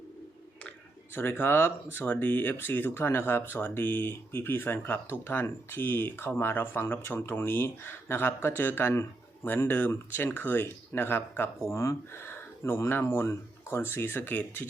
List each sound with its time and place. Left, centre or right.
1.1 s speech: left